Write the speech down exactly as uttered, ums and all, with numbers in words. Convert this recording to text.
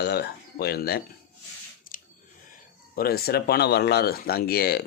போயிருந்தேன். ஒரு சிறப்பான வரலாறு தாங்கிய.